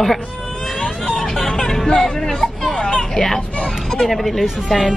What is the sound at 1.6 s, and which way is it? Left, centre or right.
Music, left.